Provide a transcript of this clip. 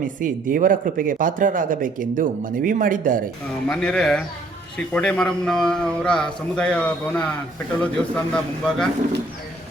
ದೇವರ ಕೃಪೆಗೆ ಪಾತ್ರರಾಗಬೇಕೆಂದು ಮನವಿ ಮಾಡಿದ್ದಾರೆ. ಮಾನ್ಯರೇ, ಶ್ರೀ ಕೋಟೆ ಮಾರಮ್ಮನವರ ಸಮುದಾಯ ಭವನ ಕಟ್ಟಲು ದೇವಸ್ಥಾನದ ಮುಂಭಾಗ.